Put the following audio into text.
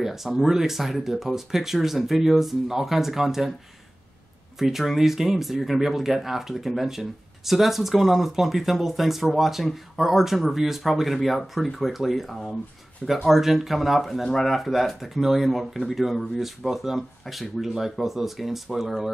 Yes, I'm really excited to post pictures and videos and all kinds of content featuring these games that you're going to be able to get after the convention. So that's what's going on with Plumpy Thimble. Thanks for watching. Our Argent review is probably going to be out pretty quickly. We've got Argent coming up, and then right after that, the Chameleon. We're going to be doing reviews for both of them. I actually really like both of those games, spoiler alert.